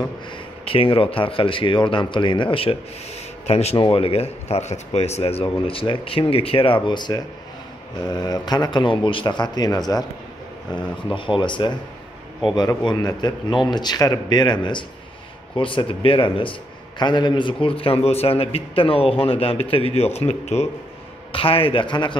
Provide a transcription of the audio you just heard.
Kengroq tarqalishiga yordam qilinglar, o'sha tanish novvoylarga tarqatib qo'yasizlar, aziz obunachilar. Kimga kerak bo'lsa, qanaqa non bo'lishidan qat'iy nazar, xudo xohlasa olib borib o'rnatib, nonni chiqarib beramiz, ko'rsatib beramiz. Kanalimizni ko'rgan bo'lsangiz, bitta novvoyxonadan bitta video qilibdi. Qayda qanaqa.